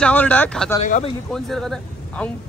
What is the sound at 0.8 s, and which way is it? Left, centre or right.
Speech, left.